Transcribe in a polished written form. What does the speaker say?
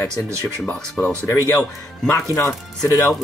In the description box below. So there we go, Makinon Citadel.